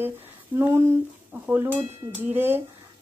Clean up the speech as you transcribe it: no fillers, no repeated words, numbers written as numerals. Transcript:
নুন, হলুদ, জিরে।